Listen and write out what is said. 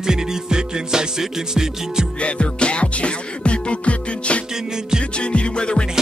Humidity thickens, I sicken, sticking to leather couches. People cooking chicken in kitchen, heating weather and.